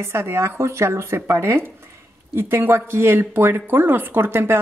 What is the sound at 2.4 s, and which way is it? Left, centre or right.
A woman's voice, right.